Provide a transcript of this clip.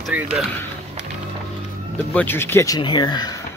Through the butcher's kitchen here.